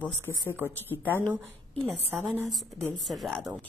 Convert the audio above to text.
Bosque seco chiquitano y las sábanas del cerrado.